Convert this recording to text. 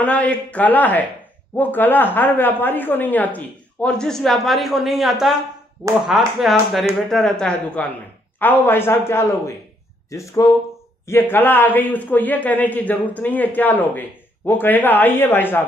एक कला है, वो कला हर व्यापारी को नहीं आती, और जिस व्यापारी को नहीं आता वो हाथ पे हाथ धरे बैठा रहता है दुकान में। आओ भाई साहब क्या लोगे? जिसको ये कला आ गई उसको ये कहने की जरूरत नहीं है क्या लोगे, वो कहेगा आइए भाई साहब।